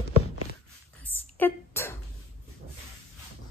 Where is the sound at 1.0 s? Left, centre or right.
Centre.